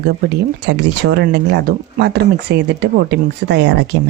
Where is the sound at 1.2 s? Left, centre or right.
Right.